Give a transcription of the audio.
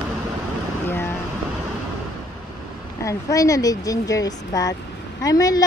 Yeah. And finally, Ginger is back. Hi, my love.